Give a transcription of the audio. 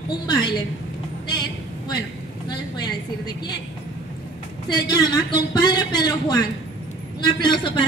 Un baile de, bueno, no les voy a decir de quién. Se llama Compadre Pedro Juan. Un aplauso para